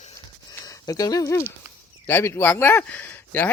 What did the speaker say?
เร็วเร็วเร็วอย่าให้ผิดหวังนะอย่าให้